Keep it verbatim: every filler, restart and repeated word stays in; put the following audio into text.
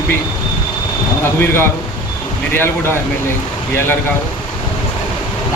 MP రఘువీర్ గారు, Miryalaguda MLA BLR గారు.